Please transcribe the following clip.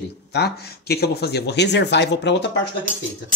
tá? O que que eu vou fazer? Eu vou reservar e vou pra outra parte da receita.